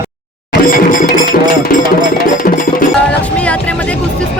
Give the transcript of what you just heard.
लक्ष्मी यात्रेमध्ये कुस्ती.